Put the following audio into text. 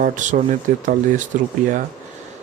843 રૂપિયા.